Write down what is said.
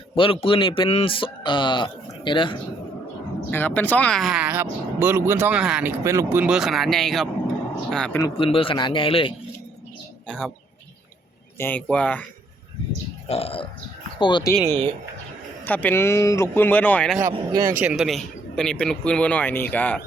เบอร์ลูกปืนนี่เป็น เดี๋ยวเด้อ นะครับเป็น255ครับเบอร์ลูกปืน255นี่เป็นลูกปืนเบอร์ขนาดใหญ่ครับ เป็นลูกปืนเบอร์ขนาดใหญ่เลย นะครับ ใหญ่กว่า ปกตินี่ ถ้าเป็นลูกปืนเบอร์น้อยนะครับคืออย่างเช่นตัวนี้เป็นลูกปืนเบอร์น้อยนี่ก็